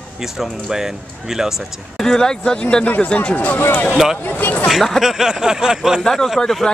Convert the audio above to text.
He's from Mumbai and we love Sachin. Did you like Sachin Tendulkar's century? No. Well, that was quite a frank.